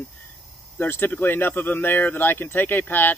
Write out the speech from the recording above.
There's typically enough of them there that I can take a patch.